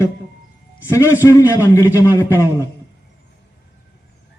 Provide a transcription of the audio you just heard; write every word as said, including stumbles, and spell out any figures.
सगळं सोडून या भानगडीच्या मागे पळावं लागतं.